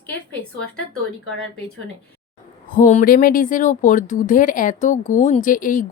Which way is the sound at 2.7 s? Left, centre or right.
Left.